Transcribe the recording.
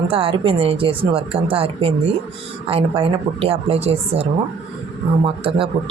అంతా ఆరిపోయింది, నేను చేసిన వర్క్ అంతా ఆరిపోయింది. ఆయన పైన పుట్టి అప్లై చేస్తారు, మొత్తంగా పుట్టి.